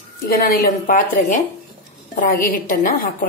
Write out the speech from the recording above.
ಈಗ ನಾನು ಇಲ್ಲೊಂದು ಪಾತ್ರೆಗೆ ರಾಗಿ ಹಿಟ್ಟನ್ನು.